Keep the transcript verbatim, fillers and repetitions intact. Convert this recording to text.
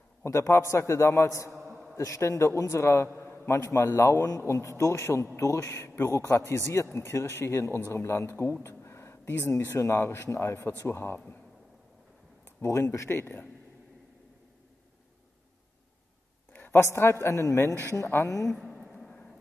Und der Papst sagte damals, es stände unserer manchmal lauen und durch und durch bürokratisierten Kirche hier in unserem Land gut, diesen missionarischen Eifer zu haben. Worin besteht er? Was treibt einen Menschen an,